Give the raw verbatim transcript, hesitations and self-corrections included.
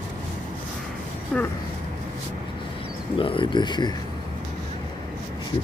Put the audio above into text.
Da, uite și, și.